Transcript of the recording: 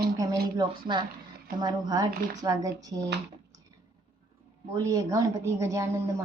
Family બ્લોગ્સમાં તમારું હાર્દિક સ્વાગત છે. બોલીએ ગણપતિ ગજાનંદ.